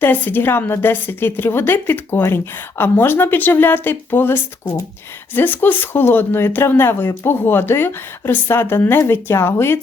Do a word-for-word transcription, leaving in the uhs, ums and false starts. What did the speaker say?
десять грам на десять літрів води під корінь, а можна підживляти по листку. В зв'язку з холодною травневою погодою розсада не витягується.